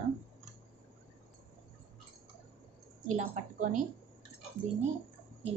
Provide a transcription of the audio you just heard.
ఇలా పట్టుకొని దీన్ని.